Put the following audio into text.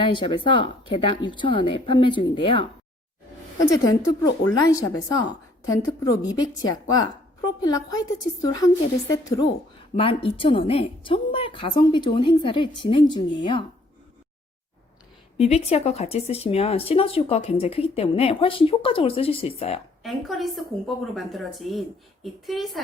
온라인샵에서 개당 6,000원에 판매 중인데요. 현재 덴트프로 온라인샵에서 덴트프로 미백 치약과 프로필락 화이트 칫솔 1개를 세트로 12,000원에 정말 가성비 좋은 행사를 진행 중이에요. 미백 치약과 같이 쓰시면 시너지 효과가 굉장히 크기 때문에 훨씬 효과적으로 쓰실 수 있어요. 앵커리스 공법으로 만들어진 이 트리사.